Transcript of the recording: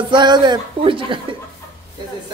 Sabe de pucha.